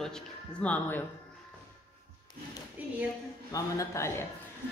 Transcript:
З мамою. Привет. Мама Наталія.